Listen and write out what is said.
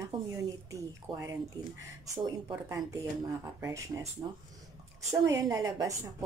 Community quarantine. So, importante yon mga ka-freshness, no? So, ngayon lalabas ako.